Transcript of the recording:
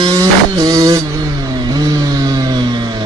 (no speech)